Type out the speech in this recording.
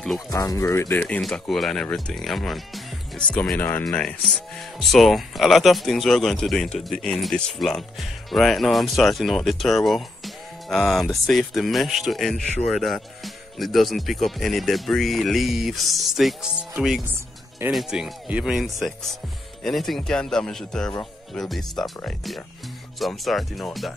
Look angry with the intercooler and everything. Yeah, man, it's coming on nice. So a lot of things we're going to do in this vlog. Right now I'm starting out the turbo, the safety mesh to ensure that it doesn't pick up any debris, leaves, sticks, twigs, anything, even insects. Anything can damage the turbo will be stopped right here. So I'm starting out that.